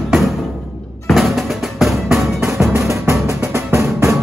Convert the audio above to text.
(no speech)